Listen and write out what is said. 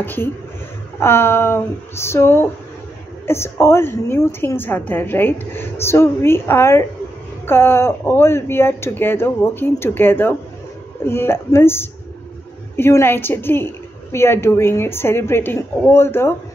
Rakhi. So it's all new things are there, right? So we are all we are together, working together, means unitedly we are doing it, celebrating all the